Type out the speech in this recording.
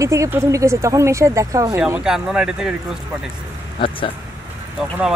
থেকে প্রথম রিকোয়েস্ট, তখন মেয়ের সাথে দেখাও হয়নি। সে আমাকে আননোন আইডি থেকে রিকোয়েস্ট পাঠিয়েছে। আচ্ছা। তখন।